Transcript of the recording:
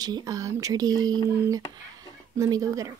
Trading. Let me go get her.